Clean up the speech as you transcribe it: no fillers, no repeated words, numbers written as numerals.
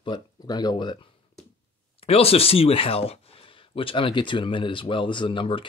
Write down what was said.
But we're going to go with it. We also have See You in Hell, which I'm going to get to in a minute as well. This is a numbered